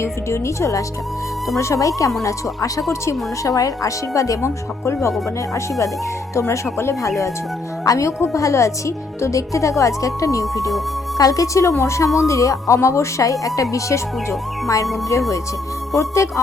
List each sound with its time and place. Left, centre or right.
0.0 s a woman's voice: left
2.9 s a woman's voice: left
3.5 s speech: left
4.4 s speech: left
6.5 s speech: left
7.9 s a woman's voice: left
11.2 s speech: left
11.8 s a woman's voice: left
16.0 s a woman's voice: left